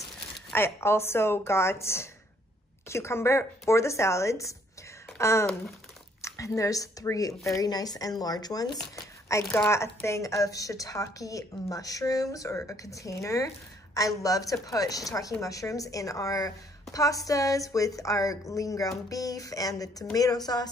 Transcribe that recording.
I also got cucumber for the salads. And there's three very nice and large ones. I got a thing of shiitake mushrooms, or a container. I love to put shiitake mushrooms in our pastas with our lean ground beef and the tomato sauce.